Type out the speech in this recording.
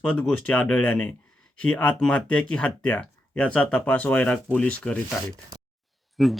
गोष्टी आढळल्याने ही आत्महत्या की हत्या याचा तपास वैराग पोलीस करीत आहेत.